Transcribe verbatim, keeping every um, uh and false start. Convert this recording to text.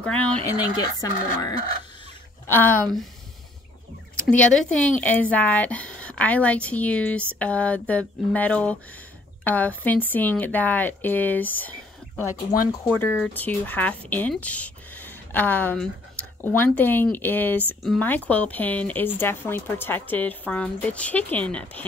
Ground and then get some more. Um, the other thing is that I like to use uh, the metal uh, fencing that is like one quarter to half inch. Um, one thing is my quill pen is definitely protected from the chicken pen.